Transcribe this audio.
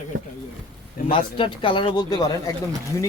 Mustard কালারও বলতে পারেন, একদম ইউনিক।